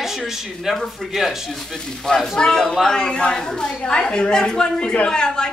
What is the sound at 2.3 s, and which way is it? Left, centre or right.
A woman's voice, centre.